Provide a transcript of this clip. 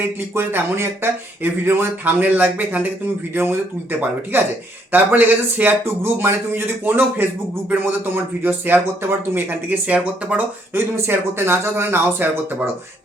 Click করে তেমনই একটা এই ভিডিওর মধ্যে থাম্বনেল লাগবে, এখান থেকে তুমি ভিডিওর মধ্যে তুলতে পারবে, ঠিক আছে। তারপর লেখা আছে share to group, মানে তুমি যদি কোনো ফেসবুক গ্রুপের মধ্যে তোমার ভিডিও শেয়ার করতে পারো, তুমি এখান থেকে শেয়ার করতে পারো। যদি তুমি শেয়ার করতে না চাও তাহলে নাও শেয়ার করতে পারো।